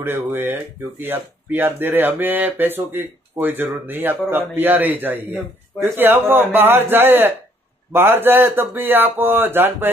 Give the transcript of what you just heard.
जुड़े हुए हैं, क्योंकि आप प्यार दे रहे हैं, हमें पैसों की कोई जरूरत नहीं, आपका प्यार ही चाहिए। क्योंकि हम बाहर जाए तब भी आप जान।